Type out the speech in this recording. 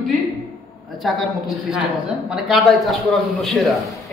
চাকার মতন সিস্টেম আছে, মানে কাদায় চাষ করার জন্য সেরা।